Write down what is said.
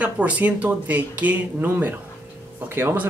¿30% de qué número? Ok, vamos a